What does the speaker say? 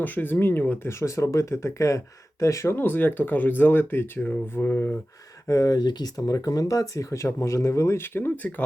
Щось змінювати, щось робити таке, те, що, ну, як то кажуть, залетить в якісь там рекомендації, хоча б, може, невеличкі, ну, цікаво.